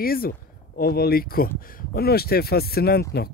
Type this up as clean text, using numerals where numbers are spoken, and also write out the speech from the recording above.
Blizu ovoliko. Ono što je fascinantno,